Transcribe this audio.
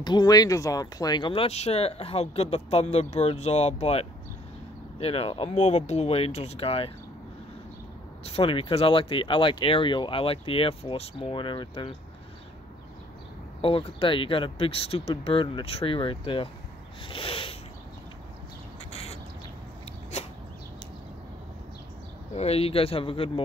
Blue Angels aren't playing. I'm not sure how good the Thunderbirds are, but, you know, I'm more of a Blue Angels guy. It's funny because I like Ariel, I like the Air Force more and everything. Oh, look at that. You got a big stupid bird in the tree right there. Alright, you guys have a good morning.